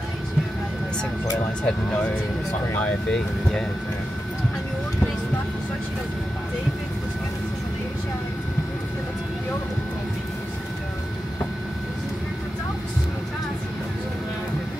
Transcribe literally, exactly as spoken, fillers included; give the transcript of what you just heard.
Singapore Airlines had no I F E. Yeah. En nu hoor ik ineens vandaag van Sashi dat David van Skeleton Malaysia heeft geproefd en dat de piloten opkomen is en zo. Dus het is weer totaal verschillende locatie.